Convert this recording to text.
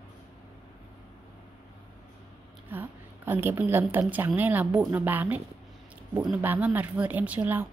Đó. Còn cái lấm tấm trắng này là bụi nó bám đấy. Bụi nó bám vào mặt vợt em chưa lau.